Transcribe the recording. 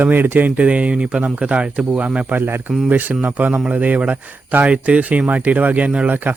മേടിച്ച് കഴിഞ്ഞിട്ട് ഇനിയിപ്പോൾ നമുക്ക് താഴത്ത് പോകാം. അപ്പോൾ എല്ലാവർക്കും വിശന്നപ്പോൾ നമ്മളിത് ഇവിടെ താഴത്ത് ശീമാട്ടിയുടെ വക തന്നെയുള്ള.